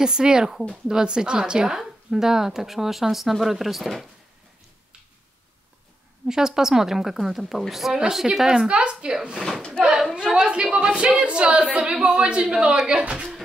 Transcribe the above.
Сверху 20 тех. Да? Да, так что у вас шанс наоборот растут. Ну, сейчас посмотрим, как оно там получится. Ой, у нас такие подсказки, Да, что у вас либо вообще нет шансов, либо очень много.